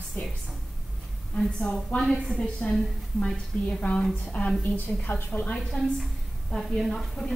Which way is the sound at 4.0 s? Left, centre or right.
Left.